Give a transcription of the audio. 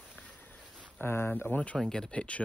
And I want to try and get a picture.